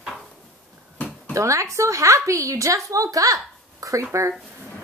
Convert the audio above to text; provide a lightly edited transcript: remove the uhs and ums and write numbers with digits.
Don't act so happy. You just woke up, creeper.